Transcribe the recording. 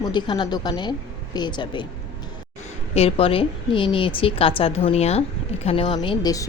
মুদিখানার দোকানে পেয়ে যাবে। এরপরে নিয়ে নিয়েছি কাঁচা ধনিয়া, এখানেও আমি 150